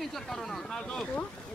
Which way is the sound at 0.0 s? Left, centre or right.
Centre.